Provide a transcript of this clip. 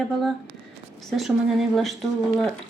Все, що мене не влаштовувало.